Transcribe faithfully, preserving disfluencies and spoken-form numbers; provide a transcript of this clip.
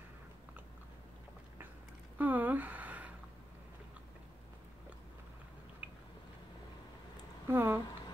Mm. Mm.